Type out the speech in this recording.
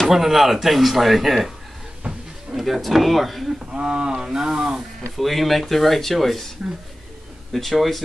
Running out of things like here. You got two more. Oh no. Hopefully you make the right choice. The choice.